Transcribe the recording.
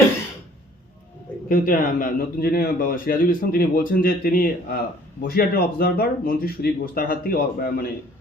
কিন্তু নতুন যিনি সিরাজুল ইসলাম, তিনি বলছেন যে তিনি বসিরহাটের অবজারভার মন্ত্রী সুজিত বোস, তার হাত থেকে মানে।